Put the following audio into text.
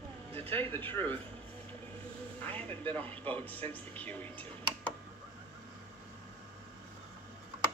To tell you the truth, I haven't been on a boat since the QE2.